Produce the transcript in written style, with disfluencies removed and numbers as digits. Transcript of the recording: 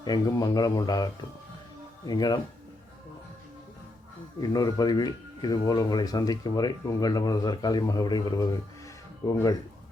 எங்கும் மங்களம் உண்டாகட்டும். இங்கனம் இன்னொரு பதிவில் இதுபோல் உங்களை சந்திக்கும் வரை உங்களிடமிருந்து தற்காலிகமாக விடைபெறுவது உங்கள்.